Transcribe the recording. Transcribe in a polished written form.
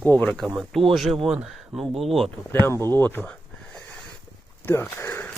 Ковриками теж вон. Ну, болото, прям болото. Так.